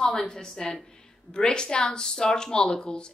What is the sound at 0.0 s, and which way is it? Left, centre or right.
A woman's voice, centre.